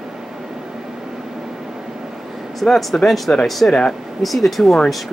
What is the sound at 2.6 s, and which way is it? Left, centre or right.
Speech, centre.